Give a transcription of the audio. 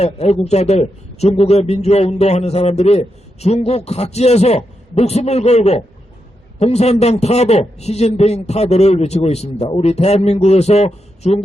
애국자들, 중국의 민주화 운동하는 사람들이 중국 각지에서 목숨을 걸고 공산당 타도, 시진핑 타도를 외치고 있습니다. 우리 대한민국에서